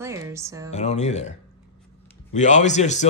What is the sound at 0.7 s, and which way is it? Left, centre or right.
Speech, centre.